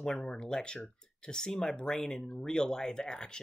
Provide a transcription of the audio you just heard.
When we're in lecture, to see my brain in real live action.